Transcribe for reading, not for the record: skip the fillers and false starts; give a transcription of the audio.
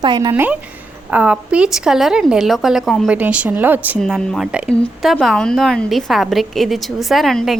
పైననే peach colour and yellow colour కాంబినేషన్లో వచ్చిందనమాట. ఎంత బాగుందో అండి ఫ్యాబ్రిక్. ఇది చూసారంటే.